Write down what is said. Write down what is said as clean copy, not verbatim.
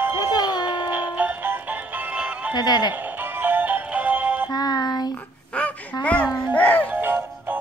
Dadah. Dadah, Dek. Hai. Hai.